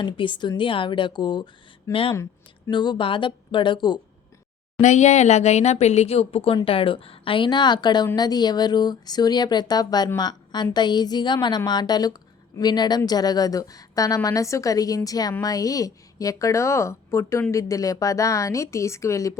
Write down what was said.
అనిపిస్తుంది ఆవిడకు. మ్యామ్! నువ్వు బాధపడకు. అన్నయ్య ఎలాగైనా పెళ్ళికి ఒప్పుకుంటాడు. అయినా అక్కడ ఉన్నది ఎవరు? సూర్యప్రతాప్ వర్మ. అంత ఈజీగా మన మాటలు వినడం జరగదు. తన మనసు కరిగించే అమ్మాయి ఎక్కడో పుట్టుండిద్దిలే పద అని తీసుకువెళ్ళిపోతాడు.